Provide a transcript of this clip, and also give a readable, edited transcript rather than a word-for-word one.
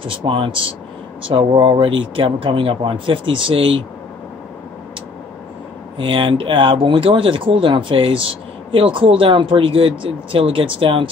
Response. So we're already coming up on 50C. And when we go into the cool down phase, it'll cool down pretty good until it gets down.